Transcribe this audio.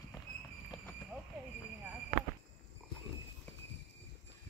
Okay.